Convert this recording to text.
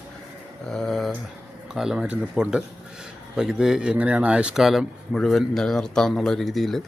കാലമായിട്ട് നിൽപ്പുണ്ട്. അപ്പോൾ ഇത് എങ്ങനെയാണ് ആയുഷ്കാലം മുഴുവൻ നിലനിർത്താമെന്നുള്ള രീതിയിൽ.